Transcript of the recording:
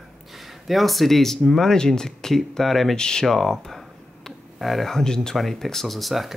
The LCD is managing to keep that image sharp at 120 pixels a second.